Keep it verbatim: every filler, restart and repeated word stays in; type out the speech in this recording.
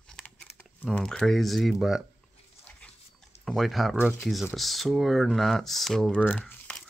No one crazy, but white hot rookies of Ausar, not silver.